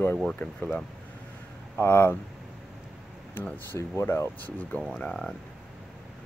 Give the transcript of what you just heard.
Working for them. Let's see what else is going on.